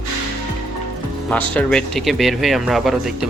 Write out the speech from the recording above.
master bed থেকে বের হয়ে আমরা আবারও দেখতে